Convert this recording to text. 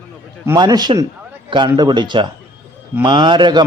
മനുഷ്യൻ കണ്ടുപിടിച്ച മാരക.